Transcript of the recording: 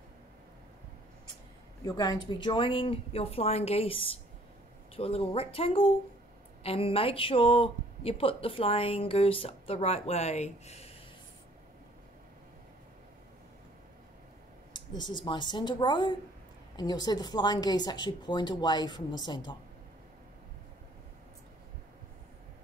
You're going to be joining your flying geese to a little rectangle and make sure you put the flying goose up the right way. This is my center row, and you'll see the flying geese actually point away from the center.